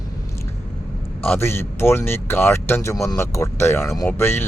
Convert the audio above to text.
അത് ഇപ്പോൾ നീ കാഷ്ടം ചുമന്ന കൊട്ടയാണ്. മൊബൈൽ.